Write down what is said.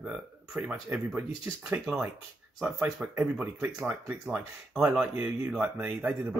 But pretty much everybody, you just click like. It's like Facebook. Everybody clicks like, clicks like. I like you, you like me. They did a